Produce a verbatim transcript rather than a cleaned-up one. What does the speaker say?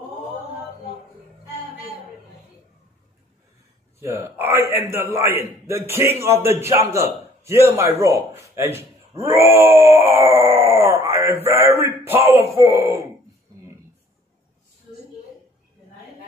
Loudly to everybody. Yeah, I am the lion, the king of the jungle. Hear my roar and roar! I am very powerful. Hmm. Soon, the lion.